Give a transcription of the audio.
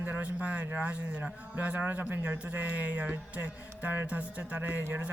대로 심판하리라 하시니라. 우리가 사로잡힌 12째 해 열째 달 다섯째 달에.